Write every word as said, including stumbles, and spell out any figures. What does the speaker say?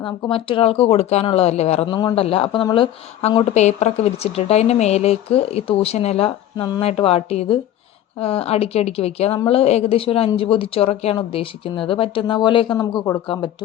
നമുക്ക് മറ്റൊരാൾക്ക് കൊടുക്കാനുള്ളതല്ലേ, വേറൊന്നും കൊണ്ടല്ല. അപ്പോൾ നമ്മൾ അങ്ങോട്ട് പേപ്പറൊക്കെ വിരിച്ചിട്ടിട്ട് അതിന്റെ മേലേക്ക് ഈ തൂശനില നന്നായിട്ട് വാട്ട് ചെയ്ത് അടുക്കി അടുക്കി വെക്കുക. നമ്മൾ ഏകദേശം ഒരു അഞ്ച് പൊതിച്ചോറൊക്കെയാണ് ഉദ്ദേശിക്കുന്നത്. പറ്റുന്ന പോലെയൊക്കെ നമുക്ക് കൊടുക്കാൻ പറ്റും.